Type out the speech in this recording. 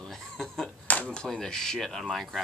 I've been playing the shit on Minecraft.